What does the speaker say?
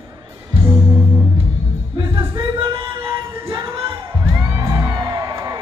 Mr. Steve Berlin, ladies and gentlemen.